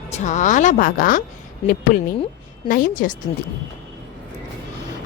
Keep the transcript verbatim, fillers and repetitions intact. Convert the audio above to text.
చాలా బాగా నొప్పుల్ని నయం చేస్తుంది.